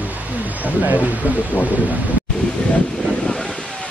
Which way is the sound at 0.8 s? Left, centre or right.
Right.